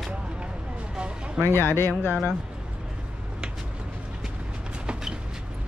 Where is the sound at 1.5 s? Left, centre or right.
Left.